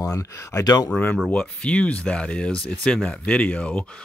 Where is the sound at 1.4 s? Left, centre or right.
Centre.